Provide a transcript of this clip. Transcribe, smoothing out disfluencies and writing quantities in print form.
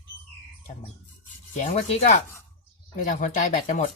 ช่างมัน เสียงเมื่อกี้ก็ ไม่ต้องสนใจแบตจะหมด